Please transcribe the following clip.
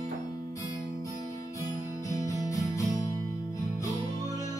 Lord.